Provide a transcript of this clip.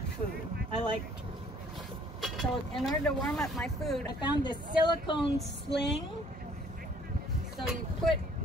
Food. So in order to warm up my food, I found this silicone sling. So you put